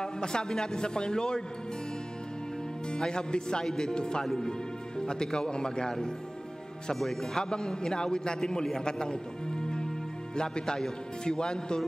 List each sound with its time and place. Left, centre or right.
0.0 s speech: centre
2.9 s a man's voice: centre
4.2 s speech: centre
4.5 s a man's voice: centre